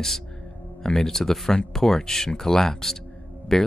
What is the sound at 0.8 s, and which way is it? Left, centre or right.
Speech, centre.